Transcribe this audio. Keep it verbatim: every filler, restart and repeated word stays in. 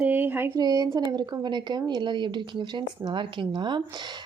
Hi friends, அனைவருக்கும் வணக்கம். எல்லோரும் எப்படி இருக்கீங்க ஃப்ரெண்ட்ஸ்? நல்லா இருக்கீங்களா?